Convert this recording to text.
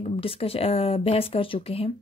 बहस कर चुके हैं।